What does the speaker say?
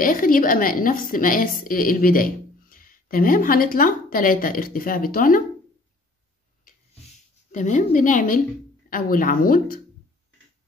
الآخر يبقى نفس مقاس البداية. تمام. هنطلع 3 ارتفاع بتوعنا. تمام. بنعمل أول عمود.